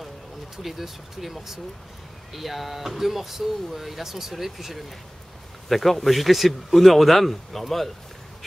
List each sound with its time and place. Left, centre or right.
0.6 s speech: centre